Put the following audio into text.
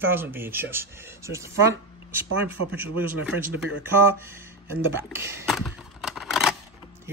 VHS. So it's the front, spine, profile picture of the Wiggles and their friends in the beat car, and the back.